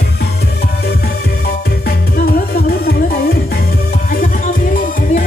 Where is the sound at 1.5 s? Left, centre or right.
Left.